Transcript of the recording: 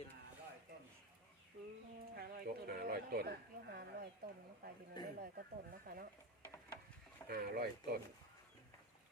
500 ต้น ตก 500 ต้น ตกอยู่500ต้นเนาะค่ะอยู่ในร้อยก็ต้นเนาะค่ะเนาะ 500 ต้น